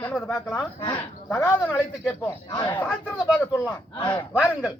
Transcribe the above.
என்பதை பார்க்கலாம். சகாதன் அழைத்து கேட்போம். சாஸ்திரத்தை பார்க்க சொல்லலாம். வாருங்கள்.